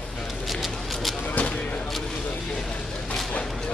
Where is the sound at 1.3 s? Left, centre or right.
Left.